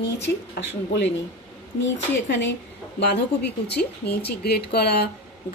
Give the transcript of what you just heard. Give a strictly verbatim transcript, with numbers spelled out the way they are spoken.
নিয়েছি আসুন বলে নিই। নিয়েছি এখানে বাঁধাকপি কুচি, নিয়েছি গ্রেট করা।